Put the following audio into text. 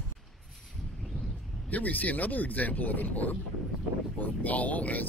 Here we see another example of an orb, or ball as